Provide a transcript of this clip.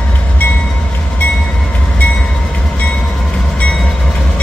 (no speech)